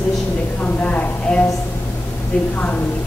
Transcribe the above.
Positioned to come back as the economy.